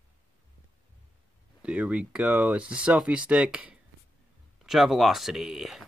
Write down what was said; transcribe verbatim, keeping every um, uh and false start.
There we go. It's the selfie stick. Travelocity.